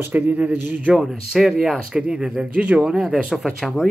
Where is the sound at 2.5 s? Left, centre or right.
Right.